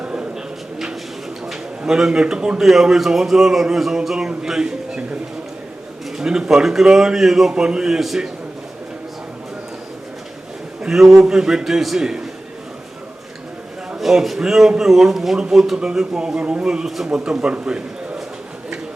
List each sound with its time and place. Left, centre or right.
0.0 s a sound: right
0.3 s a sound: centre
1.8 s speech: centre
2.6 s speech: centre
6.1 s speech: centre
10.8 s speech: centre
14.0 s a man's voice: centre
16.4 s a man's voice: right
16.6 s a man's voice: centre